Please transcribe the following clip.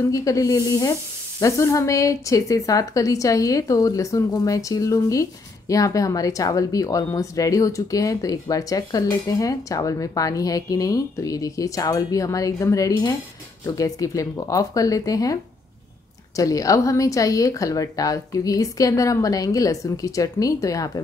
लहसुन की कली ले ली है। लहसुन हमें 6 से 7 कली चाहिए, तो लहसुन को मैं छील लूँगी। यहाँ पे हमारे चावल भी ऑलमोस्ट रेडी हो चुके हैं, तो एक बार चेक कर लेते हैं चावल में पानी है कि नहीं। तो ये देखिए चावल भी हमारे एकदम रेडी हैं। तो गैस की फ्लेम को ऑफ कर लेते हैं। चलिए अब हमें चाहिए खलबट्टा, क्योंकि इसके अंदर हम बनाएंगे लहसुन की चटनी। तो यहाँ पे